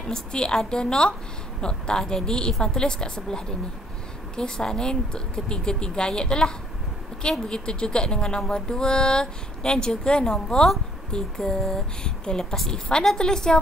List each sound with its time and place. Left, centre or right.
0.0 s a woman's voice: left